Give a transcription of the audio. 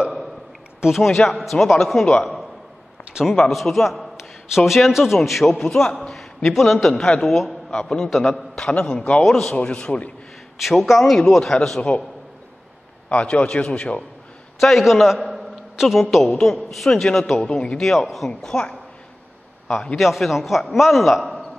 补充一下，怎么把它控短，怎么把它搓转。首先，这种球不转，你不能等太多啊，不能等它弹得很高的时候去处理。球刚一落台的时候，啊，就要接触球。再一个呢，这种抖动，瞬间的抖动一定要很快，啊，一定要非常快，慢了。